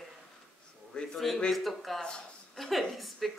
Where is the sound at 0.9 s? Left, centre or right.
Centre.